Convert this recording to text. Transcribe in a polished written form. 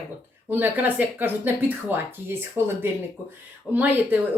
От. Воно якраз, як кажуть, на підхваті є в холодильнику. Маєте.